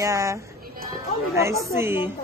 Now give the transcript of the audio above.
Yeah, I see.